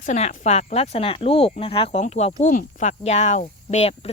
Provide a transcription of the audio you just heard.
กษณะฝักลักษณะลูกนะคะ ของถั่วพุ่มฝักยาวแบบ